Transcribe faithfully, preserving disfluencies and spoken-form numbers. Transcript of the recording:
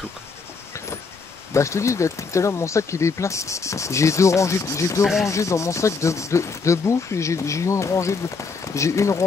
Tout, quoi. Bah je te dis, depuis tout à l'heure, mon sac il est plein. J'ai deux rangées, j'ai deux rangées dans mon sac de, de, de bouffe et j'ai j'ai une rangée de, j'ai une rangée.